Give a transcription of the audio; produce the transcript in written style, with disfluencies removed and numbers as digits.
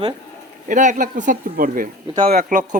এটা 1,75,000 পড়বে। এটাও 1 লক্ষ।